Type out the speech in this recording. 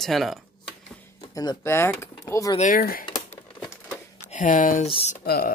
In the back over there has